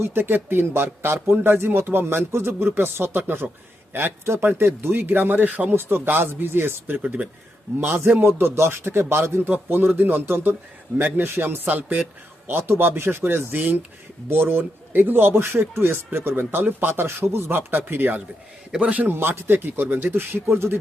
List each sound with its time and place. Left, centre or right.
0.0 s a man's voice: right
7.0 s a man's voice: right
7.8 s a man's voice: right
9.5 s a man's voice: right
11.6 s a man's voice: right
12.5 s a man's voice: right
18.7 s a man's voice: right
19.1 s a man's voice: right